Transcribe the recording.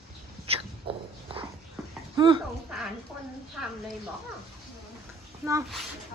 สงสารคนทำเลยบอก เนาะ